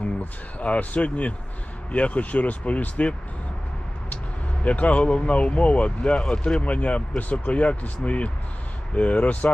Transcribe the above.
От. А сьогодні я хочу розповісти, яка головна умова для отримання високоякісної розсади.